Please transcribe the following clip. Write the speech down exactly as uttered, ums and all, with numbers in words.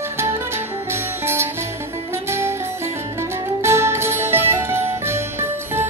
(no speech)